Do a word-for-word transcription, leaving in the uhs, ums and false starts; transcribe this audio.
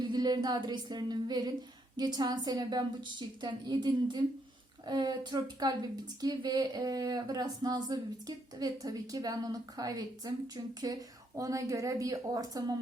Bilgilerini, adreslerini verin. Geçen sene ben bu çiçekten edindim. E, tropikal bir bitki ve e, biraz nazlı bir bitki ve tabii ki ben onu kaybettim. Çünkü ona göre bir ortamım.